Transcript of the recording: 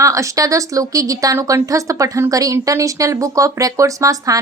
અષ્ટાદશ શ્લોકી ગીતાનું કંઠસ્થ પઠન કરી international book of રેકોર્ડ્સમાં સ્થાન.